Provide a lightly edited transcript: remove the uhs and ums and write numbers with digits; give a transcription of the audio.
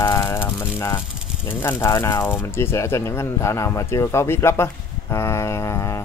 Mình những anh thợ nào mình chia sẻ cho những anh thợ nào mà chưa có biết lắp á.